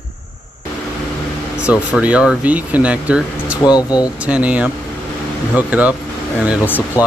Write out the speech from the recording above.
So for the RV connector, 12 volt 10 amp, you hook it up and it'll supply.